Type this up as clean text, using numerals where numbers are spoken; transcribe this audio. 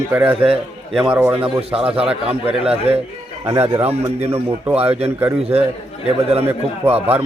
કર્યા છે. એ અમારા વોર્ડના બહુ સારા સારા કામ કરેલા છે અને આજે રામ મંદિરનું મોટું આયોજન કર્યું છે, એ બદલ અમે ખૂબ ખૂબ આભાર.